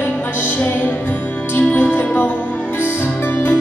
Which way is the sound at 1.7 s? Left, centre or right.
Left.